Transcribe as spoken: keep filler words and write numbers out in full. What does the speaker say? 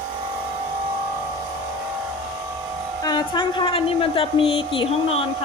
อ่าช่างคะอันนี้มันจะมีกี่ห้องนอนคะ?